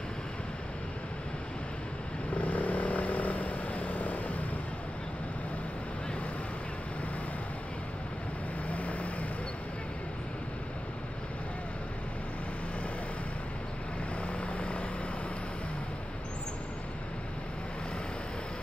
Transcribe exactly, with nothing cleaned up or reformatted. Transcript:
(no speech)